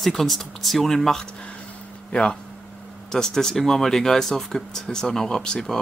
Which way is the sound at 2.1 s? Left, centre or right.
Centre.